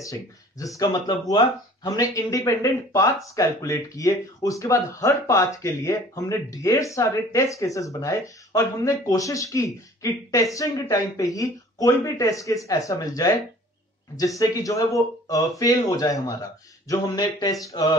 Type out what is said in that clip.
Testing, जिसका मतलब हुआ हमने independent paths calculate किए, उसके बाद हर पाथ के लिए हमने ढेर सारे टेस्ट केसेस बनाए और हमने कोशिश की कि टेस्टिंग के टाइम पे ही कोई भी टेस्ट केस ऐसा मिल जाए जिससे कि जो है वो फेल हो जाए हमारा जो हमने टेस्ट।